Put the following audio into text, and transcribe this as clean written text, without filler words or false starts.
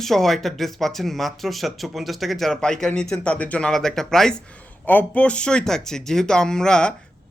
সহ একটা ড্রেস পাচ্ছেন মাত্র 750 টাকা। যারা পাইকারি নিচ্ছেন তাদের জন্য আলাদা একটা প্রাইস অবশ্যই থাকছে। যেহেতু আমরা